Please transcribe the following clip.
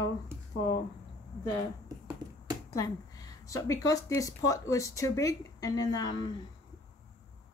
For the plant. So because this pot was too big, and then